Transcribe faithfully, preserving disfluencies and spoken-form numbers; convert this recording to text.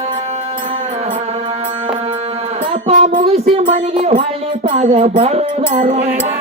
ತಪ ಮುಗಿಸಿ ಮನೆಗೆ ಹೊಳ್ಳಿ ತಾಗ ಬರುದರ.